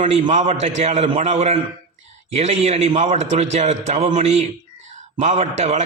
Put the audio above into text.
அணி மாவட்ட செயலாளர் மனோகரன், இளைஞர் அணி மாவட்ட துணைச் செயலாளர் தவமணி, மாவட்ட.